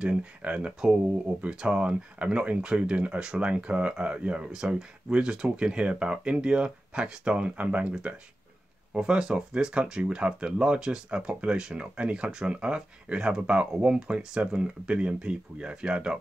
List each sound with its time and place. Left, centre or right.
0.0 s speech: centre
8.9 s speech: centre